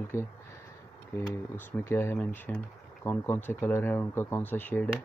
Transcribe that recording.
के कि उसमें क्या है मेंशन, कौन कौन से कलर है, उनका कौन सा शेड है।